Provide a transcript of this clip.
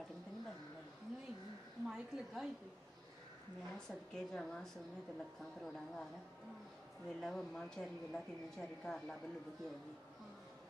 تے نہیں بند ہوئی؟ نہیں، مائیک لگا ای کوئی۔ میں صدقے جاواں سوہنے تے لکھاں کروڑاں وار۔ ویکھ لا اوہ اماں وچاری، ویکھ لا کیویں وچاری گھر لبھ لبھ کے آئی اے۔ ہاں۔